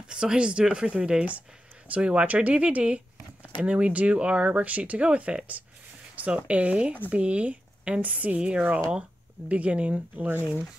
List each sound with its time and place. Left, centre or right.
0.0 s speech: centre; by 10.4 s right